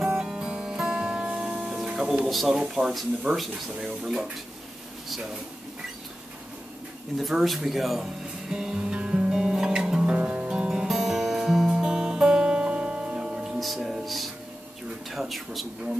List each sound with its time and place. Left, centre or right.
0.2 s music: centre
2.2 s speech: centre
2.5 s speech: centre
3.7 s speech: centre
7.2 s speech: centre
8.5 s music: centre
10.5 s music: centre
13.6 s music: centre
15.0 s speech: centre